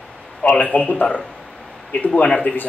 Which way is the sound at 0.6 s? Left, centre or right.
Left.